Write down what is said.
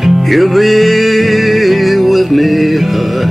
You'll be with me.